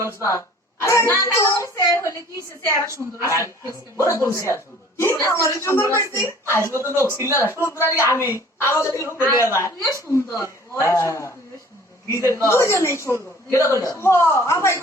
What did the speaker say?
মানুষ না। না না, হইছে, হলে কি হইছে, চেহারা সুন্দর আছে, face টা ওরা কোন চেহারা সুন্দর? কি আমার সুন্দর কইছি? আজকে তো লোক ছিল না, সুন্দর আমি আমাকে কি সুন্দর দেওয়া যায়? তুইও সুন্দর, ওই সুন্দর, তুইও সুন্দর। কি যে কও? দুজনেই সুন্দর। কেন কইলা? হ, আমাই।